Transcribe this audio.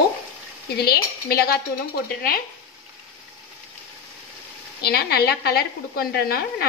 இதிலே மிளகாத்தூளும் போட்டுடுறேன். ஏன்னா நல்லா கலர் கொடுக்குன்றனால நான்.